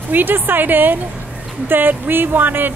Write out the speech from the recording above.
We decided that we wanted